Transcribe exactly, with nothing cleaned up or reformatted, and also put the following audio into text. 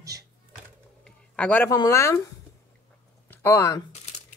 Agora, vamos lá? Ó.